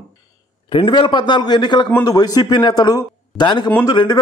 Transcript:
2014 ఎన్నికలకు ముందు వైసీపీ నేతలు, దానికి ముందు రెండు